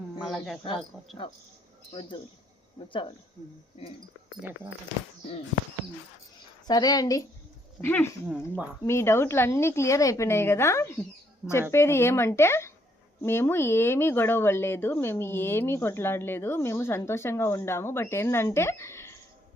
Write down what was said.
మళ్ళా దసరాకు. వద్దు, వచ్చావు. దసరాకు. సరే అండి. మీ డౌట్లు అన్నీ క్లియర్ అయిపోయినాయి కదా. చెప్పేది ఏమంటే మేము ఏమీ గొడవ పడలేదు, మేము ఏమీ కొట్లాడలేదు, మేము సంతోషంగా ఉండాము. బట్ ఏంటంటే.